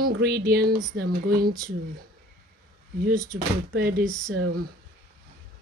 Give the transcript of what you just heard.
Ingredients that I'm going to use to prepare this.